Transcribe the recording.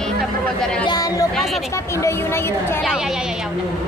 Campur mozzarella. Jangan lupa subscribe Indo Yuna YouTube channel. Ya, udah.